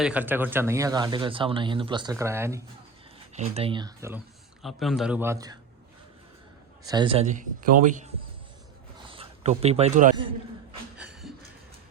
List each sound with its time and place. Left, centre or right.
0.0 s speech: centre
3.3 s speech: right
4.6 s a man's voice: centre
6.8 s speech: centre
9.0 s a sound: right
10.9 s a sound: centre